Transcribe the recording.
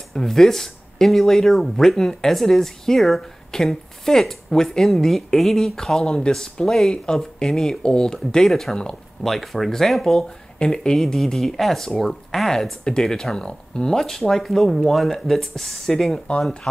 This emulator written as it is here can fit within the 80 column display of any old data terminal, like for example, an ADDS or ADDS data terminal, much like the one that's sitting on top.